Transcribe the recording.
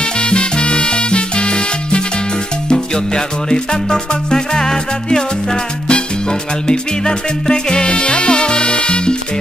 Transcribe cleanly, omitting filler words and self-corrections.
Yo te adoré tanto cual sagrada diosa, y con alma y vida te entregué mi amor.